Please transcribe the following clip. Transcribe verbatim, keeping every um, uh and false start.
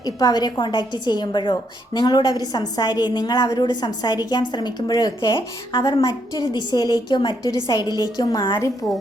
ഇപ്പോൾ അവരെ കോണ്ടാക്റ്റ് ചെയ്യുമ്പോഴോ നിങ്ങളോട് അവർ സംസാരി നിങ്ങൾ അവരോട് സംസാരിക്കാൻ ശ്രമിക്കുമ്പോഴോ ഒക്കെ അവർ മറ്റൊരു ദിശയിലേക്കോ മറ്റൊരു സൈഡിലേക്കോ മാറിപ്പോകും.